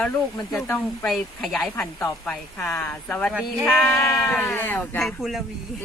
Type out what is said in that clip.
แล้วลูกมันจะต้องไปขยายพันธุ์ต่อไปค่ะ สวัสดีค่ะ กล้วยแล้วจ้ะ ไทยภูลวี